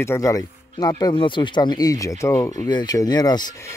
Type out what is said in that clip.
I tak dalej. Na pewno coś tam idzie. To wiecie, nieraz.